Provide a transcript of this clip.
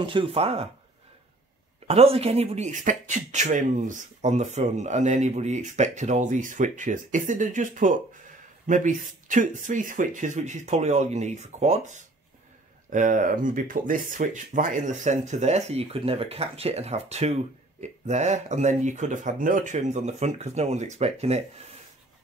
Too far. I don't think anybody expected trims on the front and anybody expected all these switches. If they'd have just put maybe 2, 3 switches, which is probably all you need for quads, maybe put this switch right in the centre there so you could never catch it and have two there, and then you could have had no trims on the front because no one's expecting it.